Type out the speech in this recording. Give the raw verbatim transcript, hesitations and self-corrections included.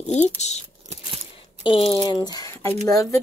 Each. And I love the